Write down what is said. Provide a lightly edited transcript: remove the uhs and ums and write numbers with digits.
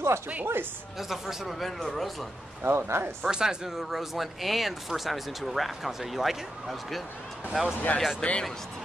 You lost your voice. That was the first time I've been to the Roseland. Oh, nice. First time I was into the Roseland and the first time I was into a rap concert. You like it? That was good. That was nice. Yeah, the band was.